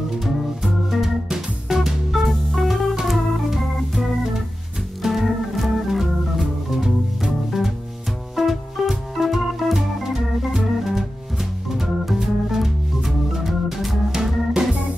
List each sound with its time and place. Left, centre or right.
0.2 s organ: centre
1.8 s music: centre
2.5 s music: centre
3.1 s organ: centre
8.4 s music: centre
10.5 s organ: centre
14.1 s organ: right